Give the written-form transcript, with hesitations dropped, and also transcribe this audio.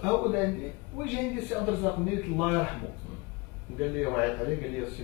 هو عندي ويجي عندي السي عبد الرزاق نيت الله يرحمه، قال لي وعيط عليه، قال لي.